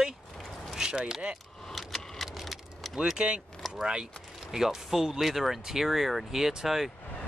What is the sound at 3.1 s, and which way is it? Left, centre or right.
Speech, right.